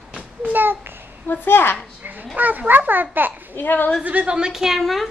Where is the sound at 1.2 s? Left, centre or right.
Left.